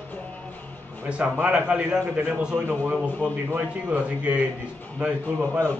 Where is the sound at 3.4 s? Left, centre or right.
Right.